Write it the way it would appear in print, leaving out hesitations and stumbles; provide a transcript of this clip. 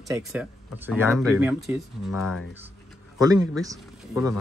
Checks है। अच्छा, yarn premium चीज। नाइस। खोलेंगे एक पीस? खोलो ना।